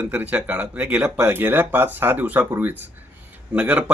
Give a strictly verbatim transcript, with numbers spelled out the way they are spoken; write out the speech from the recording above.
नंतरच्या काळात म्हणजे गेल्या प गेल्या पाच सहा दिवसापूर्वीच नगर.